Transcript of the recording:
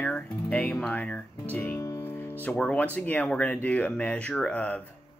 A minor, D. So once again, we're going to do a measure of